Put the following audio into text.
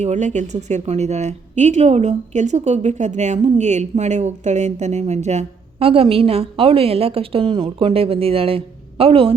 ಒಳ್ಳೆ ಕೆಲ್ಸಕ್ಕೆ ಸೇರ್ಕೊಂಡಿದ್ದಾಳೆ. ಈಗಲೂ ಅವಳು ಕೆಲ್ಸಕ್ಕೆ ಹೋಗ್ಬೇಕಾದ್ರೆ ಅಮ್ಮನಿಗೆ ಹೆಲ್ಪ್ ಮಾಡೇ ಹೋಗ್ತಾಳೆ ಅಂತಾನೆ ಮಂಜ. ಆಗ ಮೀನಾ, ಅವಳು ಎಲ್ಲ ಕಷ್ಟನೂ ನೋಡ್ಕೊಂಡೇ ಬಂದಿದ್ದಾಳೆ. ಅವಳು.